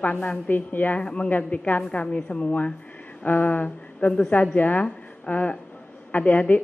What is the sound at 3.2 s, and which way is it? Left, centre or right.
A woman's voice, left.